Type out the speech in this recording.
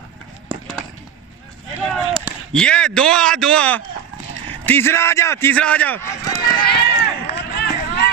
ये दो आ, दो आ, तीसरा आ जा, तीसरा आ जा।